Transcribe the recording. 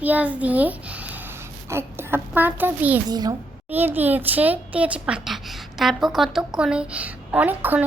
পেঁয়াজ দিয়ে একটা পাতা দিয়ে দিল, দিয়ে দিয়েছে তেজপাতা। তারপর কতক্ষণে অনেকক্ষণ।